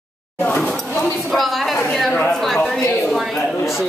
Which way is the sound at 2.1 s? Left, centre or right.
Left.